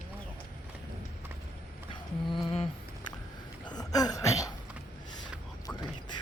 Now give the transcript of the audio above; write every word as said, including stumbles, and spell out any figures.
있는 것 같아요. 음, 업그레이드.